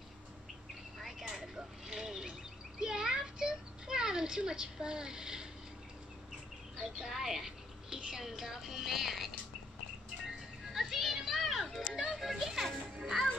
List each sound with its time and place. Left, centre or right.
1.3 s a sound: centre
6.8 s speech: centre
10.7 s music: centre
12.2 s a child's voice: centre